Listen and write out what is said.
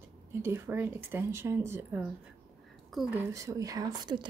The different extensions of Google, so you have to.